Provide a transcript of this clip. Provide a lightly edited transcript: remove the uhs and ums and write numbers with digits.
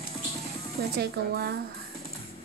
It's gonna take a while.